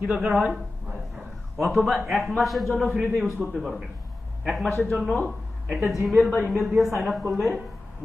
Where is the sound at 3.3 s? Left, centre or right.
Right.